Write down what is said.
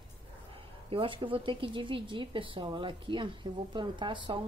Eu acho que eu vou ter que dividir, pessoal, ela aqui, ó. Eu vou plantar só